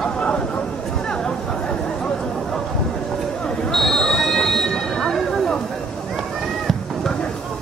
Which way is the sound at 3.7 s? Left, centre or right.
Centre.